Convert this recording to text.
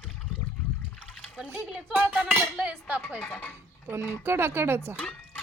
पण डिगली चोळताना तर लयच ताप व्हायचा. पण कडा कडाचा.